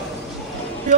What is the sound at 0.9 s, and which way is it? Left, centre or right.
Music, right.